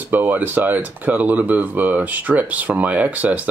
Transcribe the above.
Bow, I decided to cut a little bit of strips from my excess.